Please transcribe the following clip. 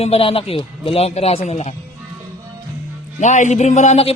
Banana Q. Dalawang piraso na lang. Nay, libreng banana Q.